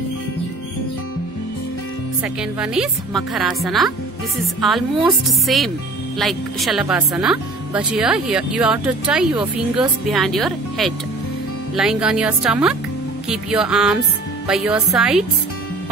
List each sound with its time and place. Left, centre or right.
2.2 s speech: centre